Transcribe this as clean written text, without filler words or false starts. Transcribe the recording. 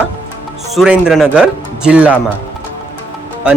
સુરેન્દ્રનગર જિલ્લામાં.